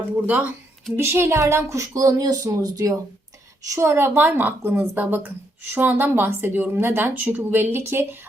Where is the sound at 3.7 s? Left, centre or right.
Right.